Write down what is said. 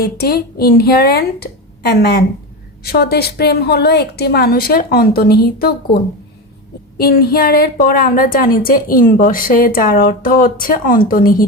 Inherent a man. স্বদেশপ্রেম হলো একটি মানুষের অন্তর্নিহিত গুণ। ইনহিয়ারের পর আমরা জানি যে ইন বসে, যার অর্থ হচ্ছে অন্তর্নিহিত।